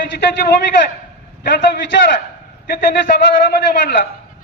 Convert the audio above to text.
त्यांची त्यांची भूमिका आहे, त्यांचा विचार आहे, ते त्यांनी सभागृहामध्ये मांडला.